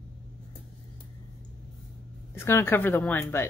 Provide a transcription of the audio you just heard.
It's going to cover the one, but